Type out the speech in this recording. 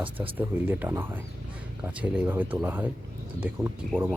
আস্তে আস্তে হুইল দিয়ে টানা হয়, কাছে এলে এইভাবে তোলা হয়। তো দেখুন কি বড়।